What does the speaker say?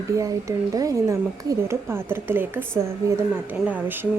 Ready ആയിട്ടുണ്ട്. ഇനി നമുക്ക് ഇതൊരു പാത്രത്തിലേക്ക് സെർവ് ചെയ്ത് മാറ്റേണ്ട ആവശ്യമേ.